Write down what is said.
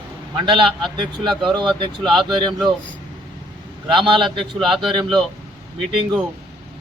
మండల అధ్యక్షుల, గౌరవ అధ్యక్షుల ఆధ్వర్యంలో, గ్రామాల అధ్యక్షుల ఆధ్వర్యంలో మీటింగు.